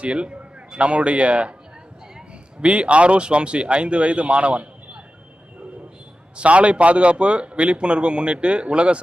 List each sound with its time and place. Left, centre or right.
0.0 s a man's voice: right
2.6 s a man's voice: right
6.3 s a man's voice: right